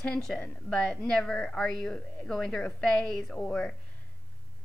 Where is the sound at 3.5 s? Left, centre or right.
Centre.